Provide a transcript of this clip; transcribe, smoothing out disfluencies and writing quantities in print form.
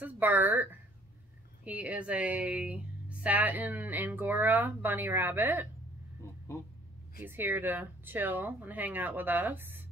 This is Bert. He is a satin Angora bunny rabbit. He's here to chill and hang out with us.